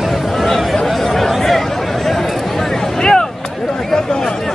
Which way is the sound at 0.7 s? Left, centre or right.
Centre.